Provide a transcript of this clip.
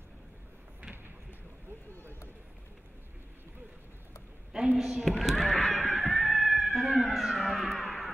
第2試合場、ただいまの試合。